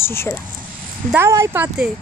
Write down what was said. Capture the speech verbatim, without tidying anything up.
Siedem. Dawaj, patyk.